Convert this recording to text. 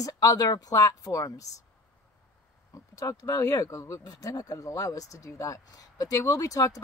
Other platforms. Won't be talked about here because they're not going to allow us to do that. But they will be talked about.